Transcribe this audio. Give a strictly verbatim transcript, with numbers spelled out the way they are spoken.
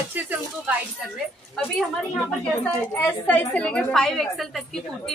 अच्छे से उनको गाइड कर रहे हैं। अभी हमारे यहाँ पर कैसा है, एस साइज से लेकर फाइव एक्सएल तक की कुर्ती।